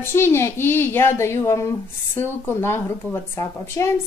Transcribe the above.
Сообщение, и я даю вам ссылку на группу WhatsApp. Общаемся.